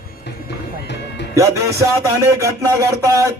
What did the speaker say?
या देशात अनेक घटना घडतायत.